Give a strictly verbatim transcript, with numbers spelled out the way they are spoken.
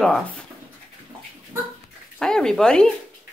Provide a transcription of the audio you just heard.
Off. Hi, everybody.